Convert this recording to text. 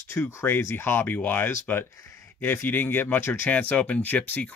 Too crazy hobby-wise, but if you didn't get much of a chance to open Gypsy